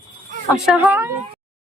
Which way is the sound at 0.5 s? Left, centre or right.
Centre.